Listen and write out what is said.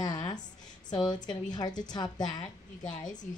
Mass. So it's going to be hard to top that, you guys. You